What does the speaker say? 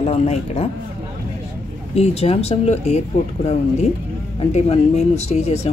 ఉన్నాయి ఇక్కడ. ఈ జామ్సమ్లో ఎయిర్పోర్ట్ కూడా ఉంది. అంటే మేము స్టే చేసిన.